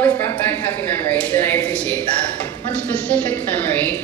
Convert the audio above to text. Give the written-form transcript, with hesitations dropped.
Always brought back happy memories, and I appreciate that. One specific memory.